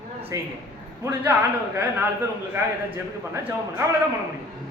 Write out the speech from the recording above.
செய்யுங்க. முடிஞ்சால் ஆண்டவருக்காக 4 பேர் உங்களுக்காக ஏதாவது ஜெபிக்க பண்ணால் ஜெபம் பண்ணுங்க. அவ்வளோதான் பண்ண முடியும்.